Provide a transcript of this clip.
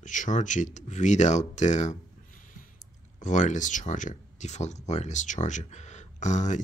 charge it without the wireless charger, default wireless charger.